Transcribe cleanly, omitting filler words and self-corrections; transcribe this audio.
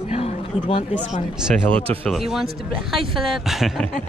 He'd want this one. Say hello to Philip. He wants to. Hi, Philip.